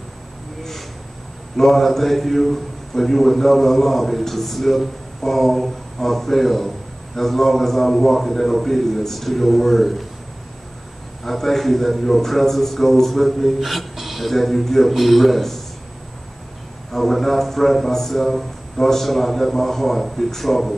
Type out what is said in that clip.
Lord, I thank you for you will never allow me to slip, fall, or fail as long as I'm walking in obedience to your word. I thank you that your presence goes with me and that you give me rest. I will not fret myself, nor shall I let my heart be troubled.